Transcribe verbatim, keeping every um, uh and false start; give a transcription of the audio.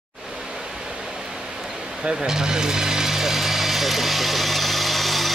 拍一拍，它这里，在在这里，在这里。